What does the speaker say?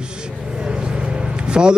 Father.